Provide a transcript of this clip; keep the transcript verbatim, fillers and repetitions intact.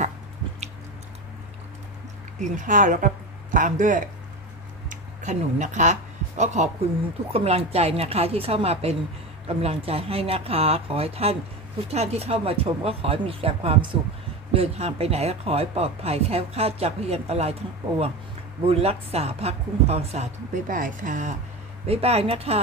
กินข้าวแล้วก็ตามด้วย ขนุนนะคะก็ขอบคุณทุกกำลังใจนะคะที่เข้ามาเป็นกำลังใจให้นะคะขอให้ท่านทุกท่านที่เข้ามาชมก็ขอให้มีแต่ความสุขเดินทางไปไหนก็ขอให้ปลอดภัยแคล้วคลาดจากพยันตรายทั้งปวงบุญรักษาพักคุ้มครองสาธุบ๊ายบายค่ะบ๊ายบายนะคะ